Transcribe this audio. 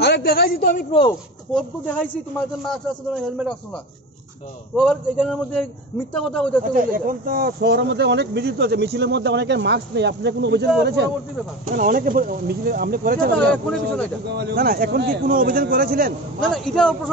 আরে দেখাইছি তো আমি, প্রুফ তো দেখাইছি, তোমার মাস্ক আছে না, হেলমেট আছে না, তো আবার এখানের মধ্যে মিথ্যা কথা কইতাছে। আচ্ছা, এখন তো শহরের মধ্যে অনেক মিছিল চলছে, মিছিলের মধ্যে অনেকের মাস্ক নেই, আপনি কোনো অভিযোগ করেছেন? পরবর্তী ব্যাপার। না, না, অনেকে মিছিলে আপনি করেছেন অভিযান? কোনো বিষয় না এটা। না, না, এখন কি কোনো অভিযান করেছিলেন? না, না, এটা।